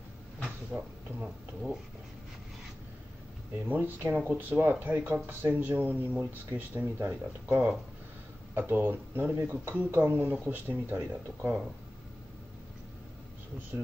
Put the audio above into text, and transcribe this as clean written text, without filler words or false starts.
まずはトマトを、盛り付けのコツは対角線上に盛り付けしてみたりだとか、あとなるべく空間を残してみたりだとか、そうする。